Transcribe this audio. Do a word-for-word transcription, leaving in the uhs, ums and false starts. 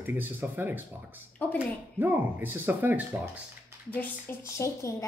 I think it's just a FedEx box. Open it. No, it's just a FedEx box. There's, it's shaking.